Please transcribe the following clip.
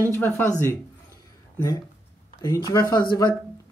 A gente vai fazer, né? A gente vai fazer, vai.